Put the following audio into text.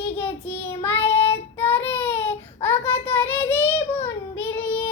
শিখেছি মায়ের তরে, অকাতরে জীবন বিলিয়ে।